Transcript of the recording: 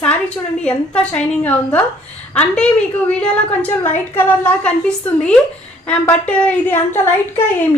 శారీ చూడండి ఎంత షైనింగ్గా ఉందో. అంటే మీకు వీడియోలో కొంచెం లైట్ కలర్ లా కనిపిస్తుంది, బట్ ఇది అంత లైట్గా ఏం